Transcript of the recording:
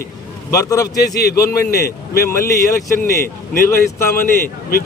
బర్తరఫ్ చేసి గవర్నమెంట్ని మేము మళ్ళీ ఎలక్షన్ని నిర్వహిస్తామని మీకు.